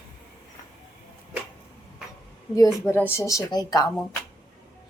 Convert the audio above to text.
दिवसभर असे असे काही कामं.